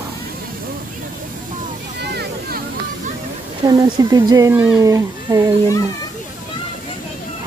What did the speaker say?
Sana si Jenny. Ay, ayun na.